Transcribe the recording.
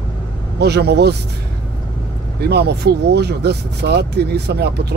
Možemo voziti. Imamo full vožnju 10 sati, nisam ja potrošio.